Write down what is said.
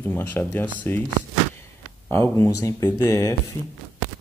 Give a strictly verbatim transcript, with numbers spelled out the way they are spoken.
Do Machado de Assis, alguns em P D F.